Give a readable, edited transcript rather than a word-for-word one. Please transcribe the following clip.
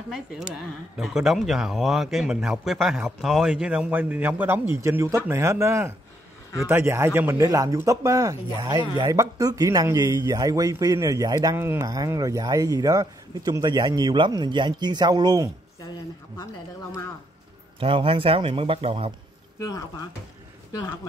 Mấy triệu rồi hả? Đâu có đóng cho họ, cái mình học cái khóa học thôi chứ đâu phải, không có đóng gì trên YouTube này hết đó. Người ta dạy cho mình để làm YouTube á, dạy bất cứ kỹ năng gì, dạy quay phim rồi dạy đăng mạng rồi dạy cái gì đó. Nói chung ta dạy nhiều lắm, dạy chuyên sâu luôn. Rồi học hổm này được lâu mau à? Sao tháng 6 này mới bắt đầu học. Chưa học hả? Chưa học.